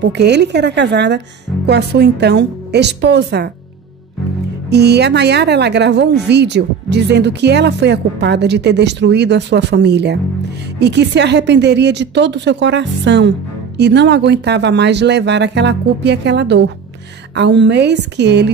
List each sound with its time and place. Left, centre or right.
0.0 s a woman's voice: right
4.6 s a woman's voice: right